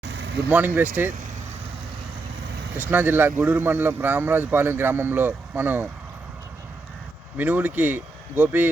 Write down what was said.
Good morning Vestige. Krishna జిల్లా గూడూరు మండలం రామరాజుపాలెం గ్రామంలో మనం మినువులకి గోపి